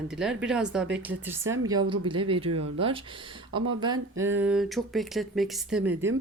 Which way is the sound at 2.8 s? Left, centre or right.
Centre.